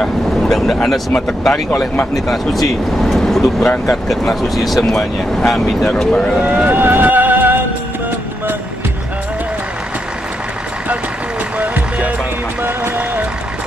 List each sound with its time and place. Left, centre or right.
0.0 s vehicle: centre
1.1 s speech: centre
2.1 s speech: centre
6.7 s music: right
11.5 s music: right